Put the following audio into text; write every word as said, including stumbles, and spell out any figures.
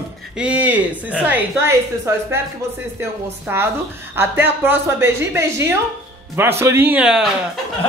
Isso, isso aí. Então é isso, pessoal. Espero que vocês tenham gostado. Até a próxima. Beijinho, beijinho. Vassourinha!